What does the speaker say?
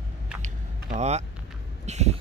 Đó.